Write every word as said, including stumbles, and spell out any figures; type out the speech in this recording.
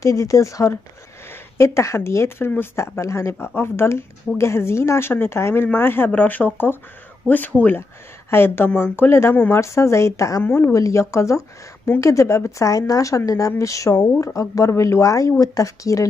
تبتدي تظهر التحديات في المستقبل، هنبقى أفضل وجاهزين عشان نتعامل معاها برشاقة وسهولة. هيتضمن كل ده ممارسة زي التأمل واليقظة ممكن تبقى بتساعدنا عشان ننمي الشعور أكبر بالوعي والتفكير.